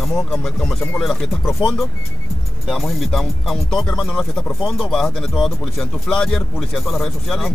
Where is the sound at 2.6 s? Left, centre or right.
Centre.